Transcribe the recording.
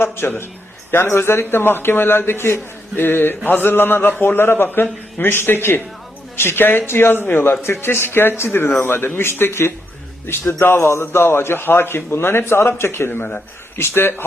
Arapçadır. Yani özellikle mahkemelerdeki hazırlanan raporlara bakın. Müşteki, şikayetçi yazmıyorlar. Türkçe şikayetçidir normalde. Müşteki, işte davalı, davacı, hakim, bunların hepsi Arapça kelimeler. İşte.